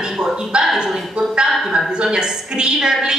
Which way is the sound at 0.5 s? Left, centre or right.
Right.